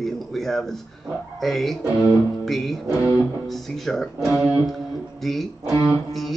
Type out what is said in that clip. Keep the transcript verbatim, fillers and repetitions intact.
And what we have is A, B, C sharp, D, E,